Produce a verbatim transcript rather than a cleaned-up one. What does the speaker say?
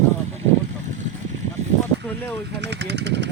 বিপদ হলে ওইখানে গেট।